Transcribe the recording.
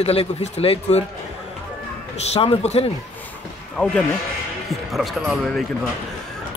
Leikur, fyrsti leikur, sama upp á teningnum. Ágætni, ég bara skal alveg viðurkenna það.